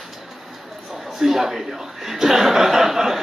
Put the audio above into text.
私底下可以聊。